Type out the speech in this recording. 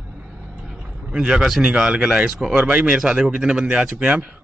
जगह से निकाल के लाए इसको। और भाई मेरे साथ देखो कितने बंदे आ चुके हैं अब।